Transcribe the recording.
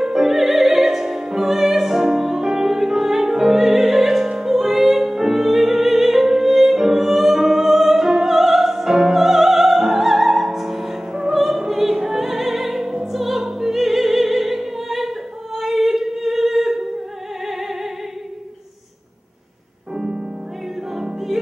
Wit, by song and wit, when leaving out of sight, from the hands of big and idle grace. I love thee.